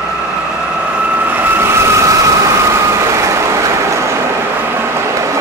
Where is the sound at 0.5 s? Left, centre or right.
Centre; by 4.5 s right.